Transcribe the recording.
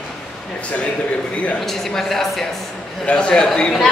Excelente, bienvenida. Muchísimas gracias. Gracias a ti.